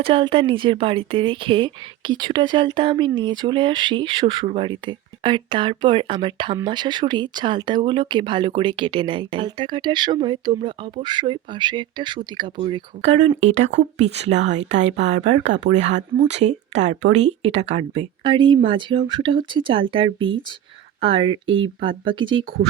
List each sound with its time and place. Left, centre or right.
0.0 s speech: right
22.4 s speech: right